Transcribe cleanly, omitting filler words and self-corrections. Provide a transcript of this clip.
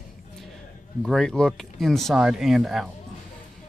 Great look inside and out.